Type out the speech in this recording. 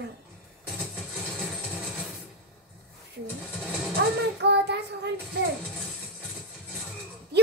Oh my god, that's a huntsman.